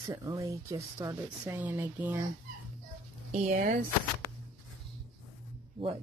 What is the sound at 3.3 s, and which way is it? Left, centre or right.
Speech, right.